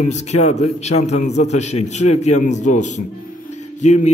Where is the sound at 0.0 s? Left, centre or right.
Left.